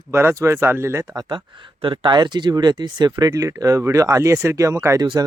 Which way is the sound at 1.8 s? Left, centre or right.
Right.